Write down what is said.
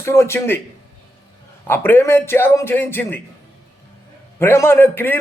వచ్చింది. ఆ ప్రేమే త్యాగం చేయించింది. ప్రేమ అనే క్రియలు.